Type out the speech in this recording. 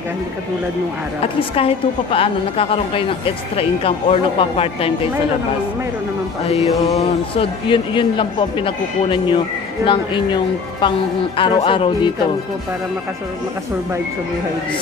Hindi katulad nung araw. At least kahit ho papaano, nagkakaroon kayo ng extra income or nagpa-part-time kayo sa labas. Mayroon naman po. Ayun. So, yun lang po ang pinagkukunan nyo ng inyong pang araw-araw dito. Income ko para makasurvive sa buhay dito.